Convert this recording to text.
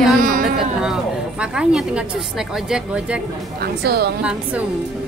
Deket. Nah, makanya tinggal cus naik ojek, Gojek. Langsung. Langsung.